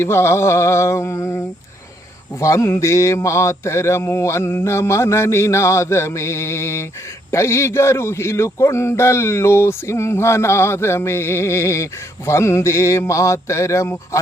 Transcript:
వందే మాతరము అన్న మన నినాదమే, టైగరు హిలు కొండల్లో సింహనాదమే, వందే మాతరము.